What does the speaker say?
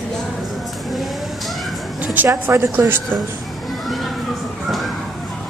To check for the crystals.